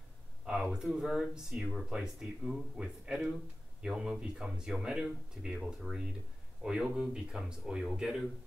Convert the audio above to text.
With u verbs, you replace the u with eru. Yomu becomes yomeru, to be able to read. Oyogu becomes oyogeru.